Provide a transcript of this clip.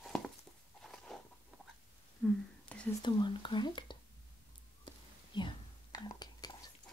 This is the one, correct? Yeah, okay, good.